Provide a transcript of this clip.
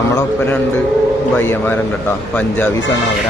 നമ്മളൊപ്പം രണ്ട് ഭയ്യന്മാരുണ്ട് കേട്ടോ, പഞ്ചാബീസാണ്.